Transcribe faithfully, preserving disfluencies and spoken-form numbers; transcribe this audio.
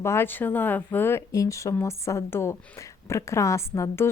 Бачила в іншому саду. Прекрасна, дуже.